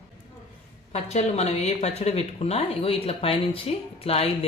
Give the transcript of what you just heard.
పచ్చళ్ళు మనం ఏ పచ్చడి పెట్టుకున్నా ఇగో ఇట్లా పైనుంచి ఇట్లా ఆయిల్.